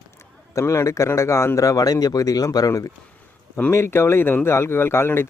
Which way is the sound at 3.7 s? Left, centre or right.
Left.